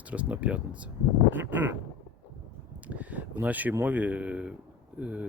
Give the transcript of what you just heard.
Страсна п'ятниця. В нашій мові.